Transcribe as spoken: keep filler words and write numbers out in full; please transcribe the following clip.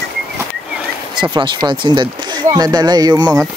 Sa flash floods, in the, nadala yung mga.